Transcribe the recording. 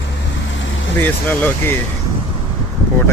బిఎస్ఎన్ఎల్లోకి.